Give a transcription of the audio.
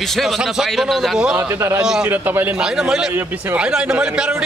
सांसद बनाउनु भयो। त्यता राजनीति र तपाईँले होइन, मैले प्यारोडी।